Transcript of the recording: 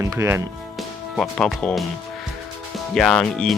เพื่อนๆ กวักพระพรหม ยางอี